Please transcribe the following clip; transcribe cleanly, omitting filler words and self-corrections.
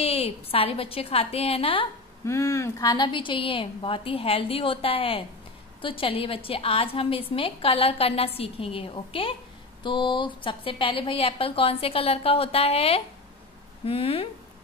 सारे बच्चे खाते हैं ना? खाना भी चाहिए, बहुत ही हेल्दी होता है। तो चलिए बच्चे, आज हम इसमें कलर करना सीखेंगे। ओके, तो सबसे पहले भाई एप्पल कौन से कलर का होता है?